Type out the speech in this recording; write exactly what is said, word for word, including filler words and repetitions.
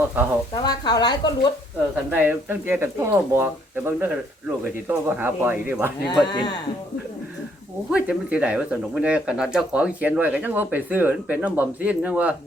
เขา แต่ว่าข่าวร้ายก็หลุด เออคันได้ตั้งแต่กันโทรบอก แต่บางเรื่องลูกก็สิโทรมาหาพ่ออีกเด้บัดนี้บ่ติ โอ้ยจะมันสิได้ว่าสนุกมันได้ขนาดเจ้าของเขียนไว้ก็ยังว่าไปซื้อมันเป็นน้ำบอมซินยังว่า